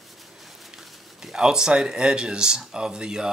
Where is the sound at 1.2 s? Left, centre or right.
Centre.